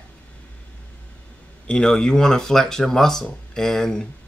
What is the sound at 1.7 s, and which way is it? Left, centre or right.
Speech, centre.